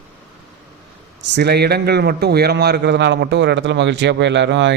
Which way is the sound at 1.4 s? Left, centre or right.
Right.